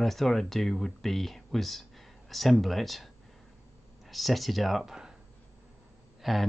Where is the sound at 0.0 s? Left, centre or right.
Centre.